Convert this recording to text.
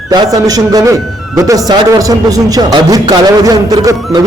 त्याच अनुषंगाने गत 60 वर्षांपासूनच्या अधिक कालावधी अंतर्गत नवीन.